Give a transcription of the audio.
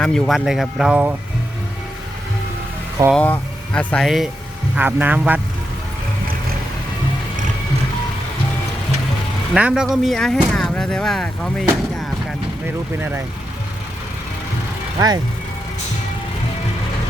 ำอยู่วัดเลยครับ เรา ขออาศัยอาบน้ำวัด น้ำเราก็มีให้อาบนะแต่ว่าเขาไม่อยากจะอาบกัน ไม่รู้เป็นอะไร ไป